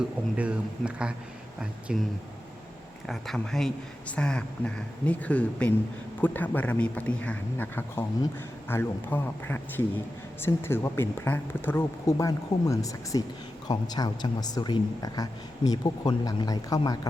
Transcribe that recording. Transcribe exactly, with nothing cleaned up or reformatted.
องค์เดิมนะคะ จึง ทำให้ทราบนะคะนี่คือเป็นพุทธบารมีปาฏิหาริย์นะคะของหลวงพ่อพระชี ซึ่งถือว่าเป็นพระพุทธรูปคู่บ้านคู่เมืองศักดิ์สิทธิ์ของชาวจังหวัดสุรินทร์นะคะมีผู้คนหลั่งไหลเข้ามาก